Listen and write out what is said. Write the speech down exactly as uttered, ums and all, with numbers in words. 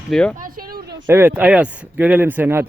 Diyor. Ben şöyle vuracağım. Evet Ayaz, görelim seni hadi.